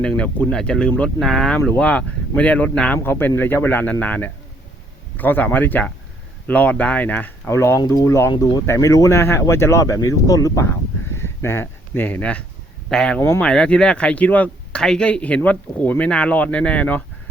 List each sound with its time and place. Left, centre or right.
0.0 s speech: centre
1.2 s speech: centre
1.8 s speech: centre
2.9 s speech: left
7.5 s speech: left
7.8 s speech: left
8.6 s speech: left
11.1 s a sound: left
12.2 s speech: centre
12.9 s speech: centre
13.1 s speech: left
13.4 s speech: centre
14.8 s speech: centre